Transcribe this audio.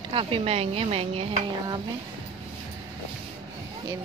काफ़ी महंगे महंगे हैं यहाँ पे। ये।